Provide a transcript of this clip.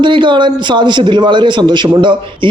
കാണാൻ സാധിച്ചതിൽ വളരെ സന്തോഷമുണ്ട്.